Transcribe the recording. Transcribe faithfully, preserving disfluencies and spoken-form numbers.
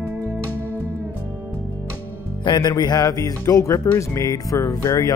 And then we have these Go Grippers made for very young.